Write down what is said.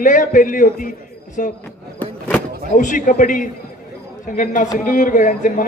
किमया पेरली होती. असं हौशी कबड्डी संघटना सिंधुदुर्ग यांचे.